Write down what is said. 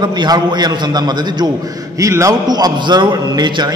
નિહાળવું એ અનુસંધાનમાં છે, જોવું. He love to observe nature.